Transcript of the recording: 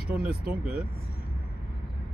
Stunde ist dunkel.